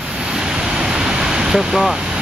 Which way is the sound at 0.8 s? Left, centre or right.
Centre.